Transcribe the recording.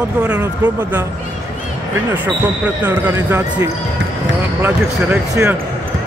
Odgovoran od kluba da brineš o kompletnoj organizaciji mlađih selekcija.